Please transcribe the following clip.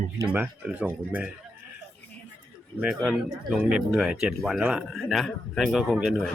เห็นไหมเป็นส่งคุณแม่ แม่ก็ลงเหน็ดเหนื่อย7 วันแล้วอะนะท่านก็คงจะเหนื่อย